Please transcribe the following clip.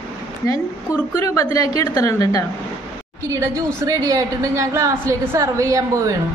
ഞാൻ കുറുക്ക് രൂപത്തിലാക്കി എടുത്തിട്ടുണ്ട് കേട്ടോ. കിരിയുടെ ജ്യൂസ് റെഡി ആയിട്ടുണ്ട്. ഞാൻ ഗ്ലാസ്സിലേക്ക് സെർവ് ചെയ്യാൻ പോവുകയാണ്.